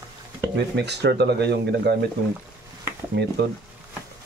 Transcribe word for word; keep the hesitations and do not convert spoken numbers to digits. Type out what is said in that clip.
Wet mixture talaga yung ginagamit kong method.